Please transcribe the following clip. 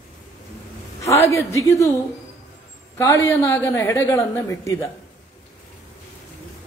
ಹಾಗೆ ಜಿಗಿದು ಕಾಳಿಯನಾಗನ ಹೆಡೆಗಳನ್ನು ಮೆಟ್ಟಿದ.